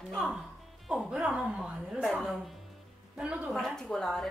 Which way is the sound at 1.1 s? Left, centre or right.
Centre.